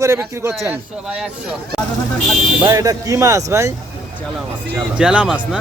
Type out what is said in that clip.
করে বিক্রি করছেন? ভাই এটা কি মাছ ভাই? চেলা মাছ না?